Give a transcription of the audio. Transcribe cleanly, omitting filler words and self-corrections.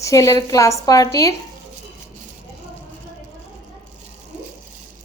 ছেলের ক্লাস পার্টির।